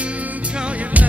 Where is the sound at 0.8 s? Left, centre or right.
Right.